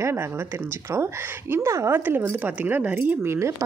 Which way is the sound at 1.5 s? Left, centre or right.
Right.